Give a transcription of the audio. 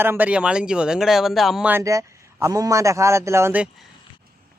பாரம்பரியம் அழிஞ்சு போகுது. எங்கட வந்து அம்மாண்ட அம்மம்மாண்ட காலத்தில் வந்து.